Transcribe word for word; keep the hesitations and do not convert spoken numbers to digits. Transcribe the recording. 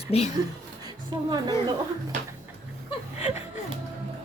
Sama ng loob.